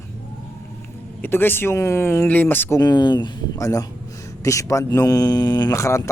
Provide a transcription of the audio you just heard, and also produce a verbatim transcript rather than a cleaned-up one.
Ito guys yung limas kong ano, fish pond nung nakaraang.